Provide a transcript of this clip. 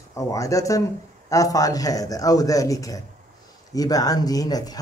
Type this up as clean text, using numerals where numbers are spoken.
أو عادة أفعل هذا أو ذلك. يبقى عندي هناك.